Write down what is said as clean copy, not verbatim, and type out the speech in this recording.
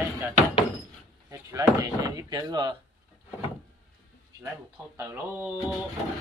Chả thế chỉ lấy để ít cái rồi, chỉ lấy một thau tàu lô.